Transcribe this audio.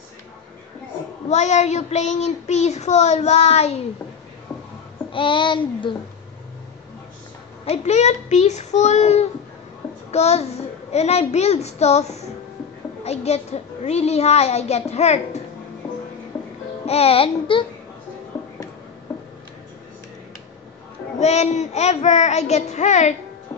Why are you playing in peaceful? Why? And I play on peaceful because when I build stuff, I get really high, I get hurt. And whenever I get hurt,